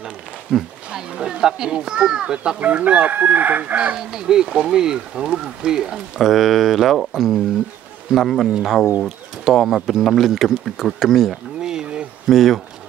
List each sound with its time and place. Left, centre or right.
0.0 s a sound: centre
0.8 s speech: centre
2.6 s chicken: right; by 7.4 s centre
8.1 s speech: centre
11.6 s a sound: centre
12.3 s speech: centre